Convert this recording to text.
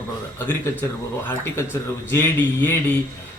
Agriculture ಇರ್ಬೋದು, horticulture ಇರ್ಬೋದು, JD, AD.